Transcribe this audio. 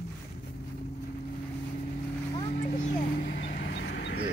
Over here.